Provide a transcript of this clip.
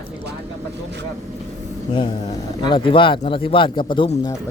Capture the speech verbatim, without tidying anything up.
ธิวาสกับปทุมครับ อ่านราธิวาสนราธิวาสกับปทุมนะครับ